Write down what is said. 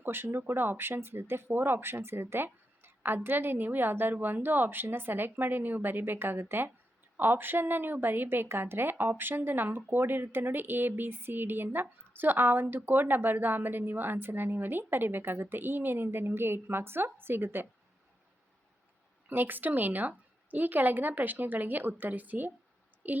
Question ಕೂಡ options ಇರುತ್ತೆ, 4 options ಇರುತ್ತೆ. ಅದರಲ್ಲಿ ನೀವು ಯಾವ್ದಾದ್ರು ಒಂದು ಆಪ್ಷನ್ನ ಸೆಲೆಕ್ಟ್ ಮಾಡಿ ನೀವು ಬರಿಬೇಕಾಗುತ್ತೆ. ಆಪ್ಷನ್ನ ನೀವು ಬರಿಬೇಕಾದ್ರೆ ಆಪ್ಷನ್ದು ನಮ್ಮ ಕೋಡ್ ಇರುತ್ತೆ ನೋಡಿ, ABCD ಅಂತ. ಸೊ ಆ ಒಂದು ಕೋಡ್ನ ಬರೆದು ಆಮೇಲೆ ನೀವು ಆನ್ಸರ್ನ ನೀವಲ್ಲಿ ಬರಿಬೇಕಾಗುತ್ತೆ. ಈ ಮೇನಿಂದ ನಿಮಗೆ 8 ಮಾರ್ಕ್ಸು ಸಿಗುತ್ತೆ. ನೆಕ್ಸ್ಟ್ ಮೇನು, ಈ ಕೆಳಗಿನ ಪ್ರಶ್ನೆಗಳಿಗೆ ಉತ್ತರಿಸಿ. ಇಲ್ಲಿ.